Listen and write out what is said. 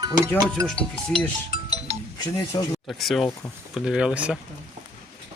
Витягав цю штуки, сієш пшеницю. Так, сівалку подивилися.